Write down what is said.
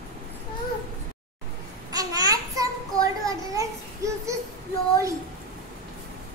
And add some cold water and squeeze it slowly.